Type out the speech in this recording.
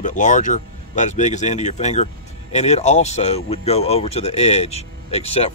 Bit larger, about as big as the end of your finger, and it also would go over to the edge, except